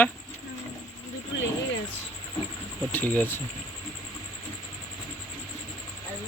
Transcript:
দুটো লেগে গেছে। ও ঠিক আছে।